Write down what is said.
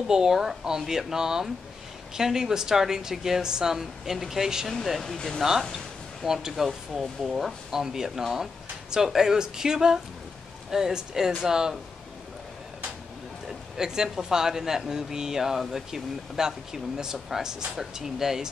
Bore on Vietnam. Kennedy was starting to give some indication that he did not want to go full bore on Vietnam. So it was Cuba is exemplified in that movie, about the Cuban Missile Crisis, 13 Days.